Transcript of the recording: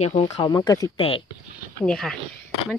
เนี่ยของเขามันก็สิแตก เนี่ยค่ะ มัน